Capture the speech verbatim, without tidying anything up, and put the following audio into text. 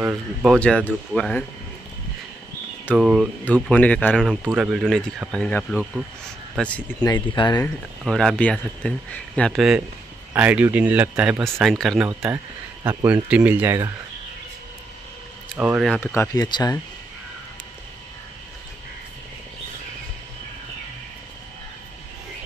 और बहुत ज़्यादा धूप हुआ है, तो धूप होने के कारण हम पूरा वीडियो नहीं दिखा पाएंगे आप लोगों को, बस इतना ही दिखा रहे हैं। और आप भी आ सकते हैं। यहाँ पे I D उडी नहीं लगता है, बस साइन करना होता है, आपको एंट्री मिल जाएगा। और यहाँ पे काफ़ी अच्छा है।